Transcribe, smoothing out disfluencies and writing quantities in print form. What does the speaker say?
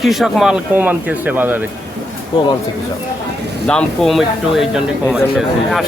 কৃষক মাল কম আনতেছে বাজারে, কম আনছে কৃষক, দাম কম একটু, এই জন্য কম আনতেছে।